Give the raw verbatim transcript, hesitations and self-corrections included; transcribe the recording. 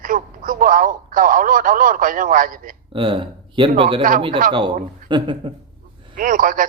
คือคือบ่เอาเก่าเอาโลดเอาโลดข่อยยังว่าอยู่ดิ เออ เขียนไปจะได้ก็มีแต่เก่า อืมข่อยก็